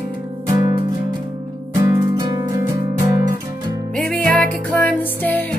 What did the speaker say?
Maybe I could climb the stairs.